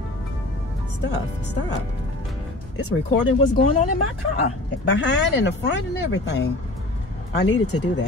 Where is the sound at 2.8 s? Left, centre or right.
Left.